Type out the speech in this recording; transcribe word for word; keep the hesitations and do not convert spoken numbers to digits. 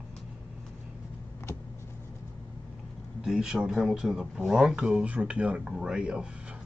DaeSean Hamilton of the Broncos, rookie autograph.